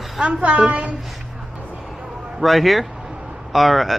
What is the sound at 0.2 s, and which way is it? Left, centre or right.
Speech, right.